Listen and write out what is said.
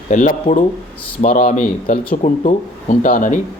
ఎల్లప్పుడూ స్మరామి తలుచుకుంటూ ఉంటానని.